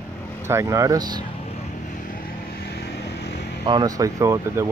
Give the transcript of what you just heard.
Take notice. I honestly thought that there